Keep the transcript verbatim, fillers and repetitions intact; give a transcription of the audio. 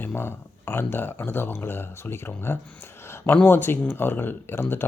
மூலிமா ஆழ்ந்த அனுதாபங்களை சொல்லிக்கிறோங்க. மன்மோகன் சிங் அவர்கள் இறந்துட்டாங்க.